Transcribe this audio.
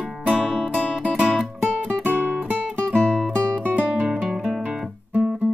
(no speech)